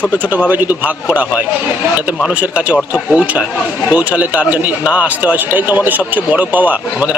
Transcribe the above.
ছোটো ছোটোভাবে যদি ভাগ করা হয়, যাতে মানুষের কাছে অর্থ পৌঁছায়, পৌঁছালে তার জানি না আসতে হয়, সেটাই তো আমাদের সবচেয়ে বড় পাওয়া আমাদের।